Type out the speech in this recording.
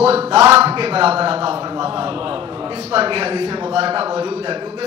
लाख के बराबर अता फरमाता है। इस पर भी हदीस मुबारक मौजूद है, क्योंकि।